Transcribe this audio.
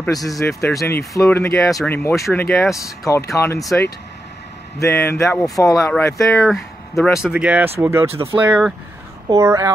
Purpose is if there's any fluid in the gas or any moisture in the gas called condensate, then that will fall out right there. The rest of the gas will go to the flare or out.